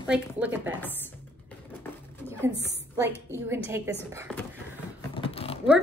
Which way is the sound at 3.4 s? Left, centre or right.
Centre.